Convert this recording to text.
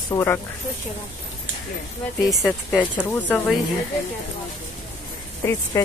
40, 55 розовый, 35.